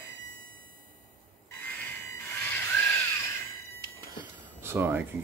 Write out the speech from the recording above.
So I can